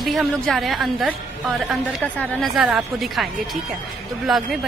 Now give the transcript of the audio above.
अभी हम लोग जा रहे हैं अंदर और अंदर का सारा नज़ारा आपको दिखाएंगे, ठीक है। तो ब्लॉग में।